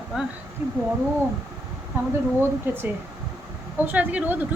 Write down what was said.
বাহ কি গরম, তার মধ্যে রোদ উঠেছে। অবশ্য আজকে রোদ উঠুক।